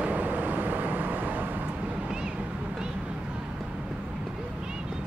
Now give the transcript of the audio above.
(no speech)